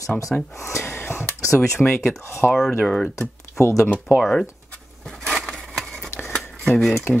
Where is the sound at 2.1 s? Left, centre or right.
Left.